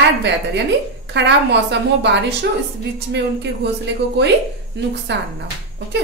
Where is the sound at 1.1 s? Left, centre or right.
Right.